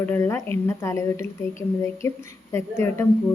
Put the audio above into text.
എണ്ണ തലയോട്ടിൽ തേക്കുമ്പോഴേക്കും രക്തയോട്ടം കൂടും.